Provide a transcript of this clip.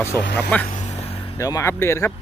ส่งครับมา เดี๋ยวมาอัปเดตครับ